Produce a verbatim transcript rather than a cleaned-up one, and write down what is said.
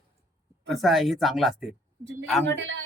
कसं आहे, हे चांगलं असते. अंग-